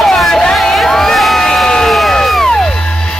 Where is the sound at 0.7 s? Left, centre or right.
Centre.